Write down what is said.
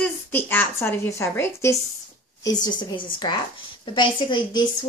This is the outside of your fabric. This is just a piece of scrap, but basically this